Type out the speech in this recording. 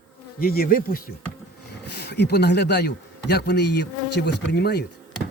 Її випустю і понаглядаю, як вони її чи восприймають.